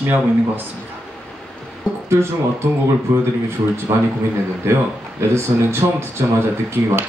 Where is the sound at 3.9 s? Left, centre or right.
Right.